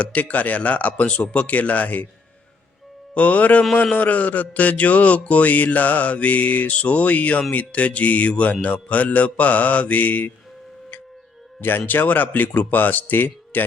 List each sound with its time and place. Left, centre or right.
0.0 s speech: left
3.2 s speech: left
3.9 s mantra: left
7.5 s speech: left
11.9 s mantra: left